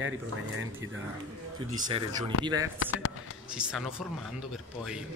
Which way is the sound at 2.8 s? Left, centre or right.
Left.